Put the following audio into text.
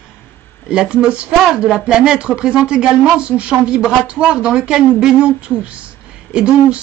L'atmosphère de la planète représente également son champ vibratoire dans lequel nous baignons tous et dont nous